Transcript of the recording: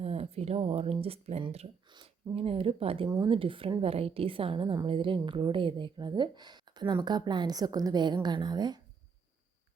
Philo orange Splendour. ഇങ്ങനെ ഒരു 13 different വെറൈറ്റീസാണ് നമ്മളിതിൽ ഇൻക്ലൂഡ് ചെയ്തേക്കുന്നത്. അപ്പോൾ നമുക്ക് ആ പ്ലാന്റ്സൊക്കെ ഒന്ന് വേഗം കാണാവേ.